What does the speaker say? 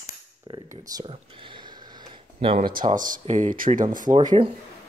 Very good, sir. Now I'm going to toss a treat on the floor here.